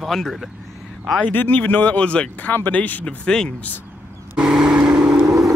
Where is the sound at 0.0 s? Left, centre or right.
Centre.